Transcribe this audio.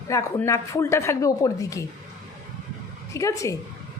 রাখুন, নাকফুলটা থাকবে ওপর দিকে, ঠিক আছে?